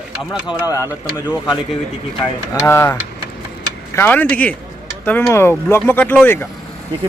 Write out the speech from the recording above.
હમણાં ખવડાવે હાલત, તમે જુઓ ખાલી કેવી તીખી ખાય. હા, ખાવાની તીખી. તમે બ્લોકમાં કટલો એક. તીખી.